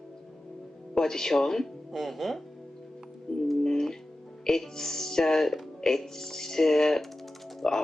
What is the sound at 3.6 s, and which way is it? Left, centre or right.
Music, centre.